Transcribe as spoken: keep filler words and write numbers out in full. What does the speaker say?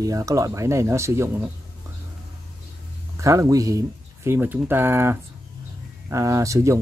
Cái loại bẫy này nó sử dụng khá là nguy hiểm khi mà chúng ta à, sử dụng.